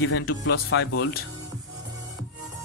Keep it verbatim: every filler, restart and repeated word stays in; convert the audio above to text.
Given to plus five volt.